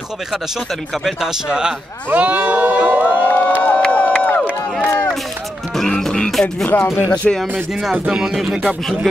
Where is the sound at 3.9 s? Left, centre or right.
Left.